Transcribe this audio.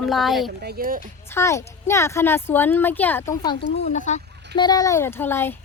ไร ได้เยอะ ใช่ เนี่ยขนาดสวนเมื่อกี้ตรงฝั่งตรงนู้นนะคะ ไม่ได้ไรเหลือเท่าไร